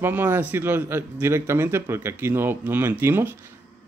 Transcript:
Vamos a decirlo directamente porque aquí no mentimos.